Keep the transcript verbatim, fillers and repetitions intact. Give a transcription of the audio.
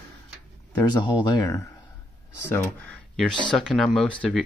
There's a hole there. So you're sucking up most of your